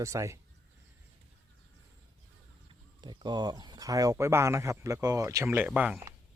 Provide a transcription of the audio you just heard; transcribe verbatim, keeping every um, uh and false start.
อร์ไซค์ แต่ก็ขายออกไปบ้างนะครับ แล้วก็ชำแหละบ้าง